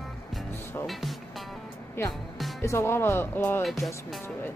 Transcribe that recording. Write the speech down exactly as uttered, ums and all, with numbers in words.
So yeah, it's a lot of a lot of adjustment to it.